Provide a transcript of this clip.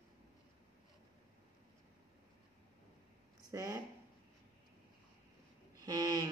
Xếp hàng.